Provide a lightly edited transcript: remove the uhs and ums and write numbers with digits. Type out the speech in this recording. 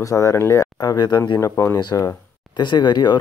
सर्वसाधारणले आवेदन दिन पाउनेछ। त्यसैगरी।